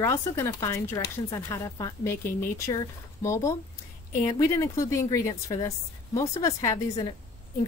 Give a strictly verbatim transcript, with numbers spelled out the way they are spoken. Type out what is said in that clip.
You're also gonna find directions on how to make a nature mobile. And we didn't include the ingredients for this. Most of us have these in